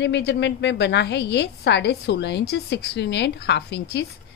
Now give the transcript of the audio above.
Measurement में बना है ये 16.5 inch, 16.5 inches.